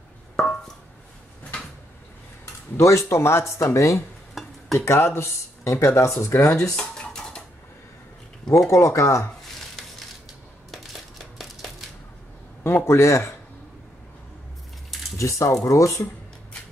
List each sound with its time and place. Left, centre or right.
1.5 s a sound: centre
2.8 s speech: left
4.4 s stir: centre
4.7 s speech: left
6.8 s a sound: centre
8.6 s speech: left
10.7 s crumpling: centre
12.6 s speech: left
15.1 s speech: left